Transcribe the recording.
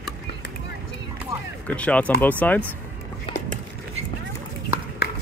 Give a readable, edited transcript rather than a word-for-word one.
Good shots on both sides.